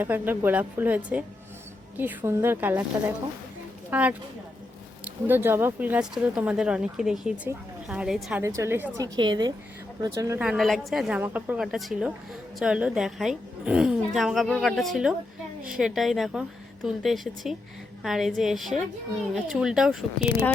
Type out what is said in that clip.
দেখো একটা গোলাপ ফুল হয়েছে, কি সুন্দর কালারটা দেখো। আর তো জবা ফুল গাছটা তো তোমাদের অনেকই দেখিয়েছি। আর এই ছাদে চলে এসেছি খেয়ে দে, প্রচণ্ড ঠান্ডা লাগছে। আর জামা কাপড় কটা ছিল চলো দেখাই। জামা কাপড় কটা ছিল সেটাই দেখো তুলতে এসেছি। আর এই যে এসে চুলটাও শুকিয়ে নিচ্ছি।